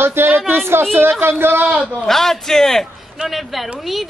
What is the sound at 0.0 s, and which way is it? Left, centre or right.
Speech, right.